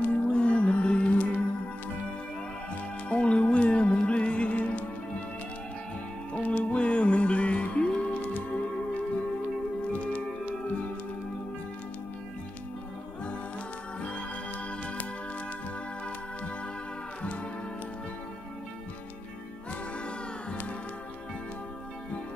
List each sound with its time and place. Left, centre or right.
0.0 s music: left
3.1 s music: left
6.3 s music: left